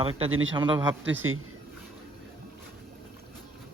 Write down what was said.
আরেকটা জিনিস আমরা ভাবতেছি।